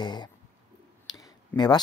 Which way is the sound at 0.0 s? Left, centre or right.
Centre.